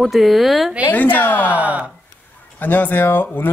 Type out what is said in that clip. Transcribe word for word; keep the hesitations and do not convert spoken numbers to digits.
모드 레인저! 안녕하세요. 오늘.